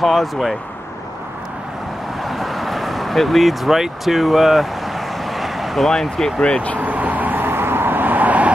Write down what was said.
Causeway. It leads right to the Lions Gate Bridge.